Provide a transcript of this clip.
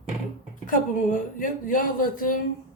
Kabımı yağladım.